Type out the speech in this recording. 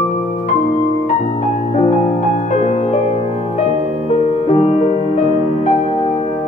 (no speech)